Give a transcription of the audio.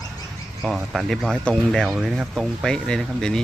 ก็ตัดเรียบร้อยตรงแดวเลยนะครับ ตรงเป๊ะเลยนะครับเดี๋ยวนี้